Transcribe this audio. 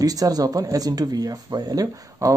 Discharge upon H into VF भइहाल्यो। अब।